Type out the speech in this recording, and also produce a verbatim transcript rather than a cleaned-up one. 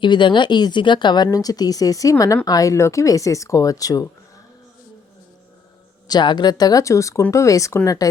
ఈ విధంగా ఈజీగా కవర్ నుంచి తీసేసి మనం ఆయిల్లోకి వేసేసుకోవచ్చు. జాగ్రత్తగా చూసుకుంటూ వేసుకున్నట్టయితే.